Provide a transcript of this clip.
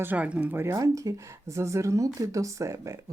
Розважальному варіанті зазирнути до себе.